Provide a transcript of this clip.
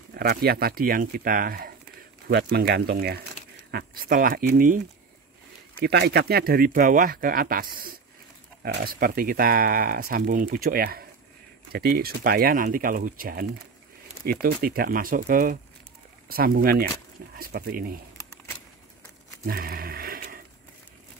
Rapiah tadi yang kita buat menggantung ya. Nah, setelah ini kita ikatnya dari bawah ke atas, seperti kita sambung pucuk ya. Jadi supaya nanti kalau hujan itu tidak masuk ke sambungannya. Nah, seperti ini. Nah,